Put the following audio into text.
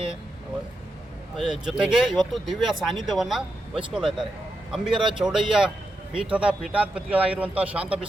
ಜೊತೆಗೆ ಇವತ್ತು ದಿವ್ಯ ಸಾನ್ನಿಧ್ಯವನ್ನು ವಹಿಸ್ಕೊಳ್ಳಿದ್ದಾರೆ. ಅಂಬಿಗರ ಚೌಡಯ್ಯ ಪೀಠದ ಪೀಠಾಧಿಪತಿಗಳಾಗಿರುವಂಥ ಶಾಂತ.